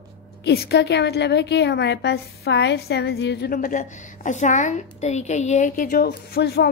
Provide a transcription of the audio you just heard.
इसका क्या मतलब है कि हमारे पास 5700, मतलब आसान तरीका ये है कि जो फुल फॉर्म।